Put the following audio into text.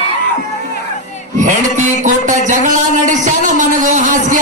ಹೆಂಡತಿ ಕೂಟ ಜಗಳ ನಡೆಸ್ಯಾನ ಮನಗು ಹಾಸಿಗೆ.